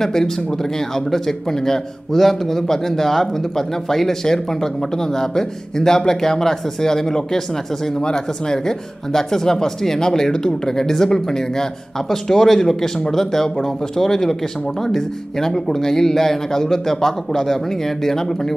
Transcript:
Permission கொடுத்துருக்கேன் அப்படின்றத check பண்ணுங்கள். உதாரணத்துக்கு வந்து பார்த்தீங்கன்னா இந்த ஆப் வந்து பார்த்தீங்கன்னா ஃபைலை ஷேர் பண்ணுறதுக்கு மட்டும் தான் அந்த ஆப்பு. இந்த ஆப்பில் கேமரா அக்சஸ், அதேமாதிரி லொக்கேஷன் அக்சஸ், இந்த மாதிரி அக்சஸ்லாம் இருக்குது. அந்த அக்சஸ்லாம் ஃபஸ்ட்டு எனேபிள் எடுத்து விட்ருங்க, டிசபிள் பண்ணிடுங்க. அப்போ ஸ்டோரேஜ் லொக்கேஷன் மட்டும் தான் தேவைப்படும். அப்போ ஸ்டோரேஜ் லொக்கேஷன் மட்டும் எனேபிள் கொடுங்க. இல்லை எனக்கு அது கூட பார்க்கக்கூடாது அப்படின்னு நீங்கள் எனேபிள் பண்ணி.